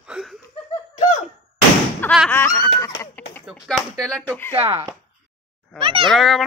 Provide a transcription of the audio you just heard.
ଟୋକା ଫୁଟେଇଲା ଟୋକା। ଲଗା ଲଗା।